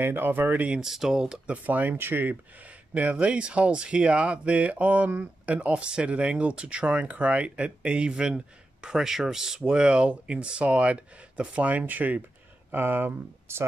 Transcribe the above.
And I've already installed the flame tube. Now these holes here, they're on an offsetted angle to try and create an even pressure of swirl inside the flame tube. So